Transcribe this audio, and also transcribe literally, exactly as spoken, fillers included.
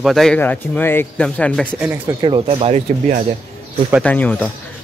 पता है कि कराची में एकदम से अनएक्सपेक्टेड होता है, बारिश जब भी आ जाए कुछ पता नहीं होता।